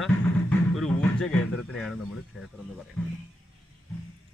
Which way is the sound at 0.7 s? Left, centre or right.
Centre.